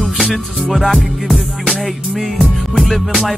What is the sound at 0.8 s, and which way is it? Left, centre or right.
Music, centre.